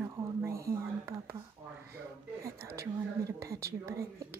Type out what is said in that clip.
Hold my hand, Bubba. I thought you wanted me to pet you, but I think